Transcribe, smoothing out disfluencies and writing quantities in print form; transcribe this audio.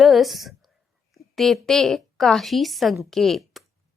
तुळस देते काही संकेत.